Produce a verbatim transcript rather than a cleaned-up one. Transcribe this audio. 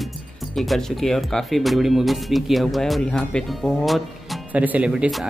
ये कर चुकी है और काफ़ी बड़ी बड़ी मूवीज़ भी किया हुआ है। और यहाँ पे तो बहुत सारे सेलिब्रिटीज़।